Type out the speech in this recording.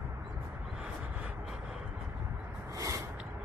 (no speech)